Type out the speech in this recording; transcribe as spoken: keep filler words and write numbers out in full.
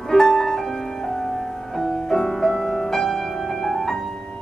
(no speech)